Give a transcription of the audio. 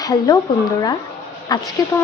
Hello বন্ধুরা, আজকে।